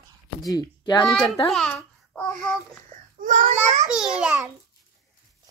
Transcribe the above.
जी, क्या नहीं करता? वो।